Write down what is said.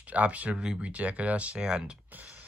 Absolutely ridiculous, and